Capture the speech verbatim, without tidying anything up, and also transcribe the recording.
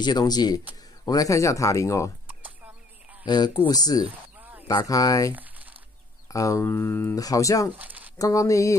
一些东西。我们来看一下塔林哦，呃，故事打开，嗯，好像刚刚那一页。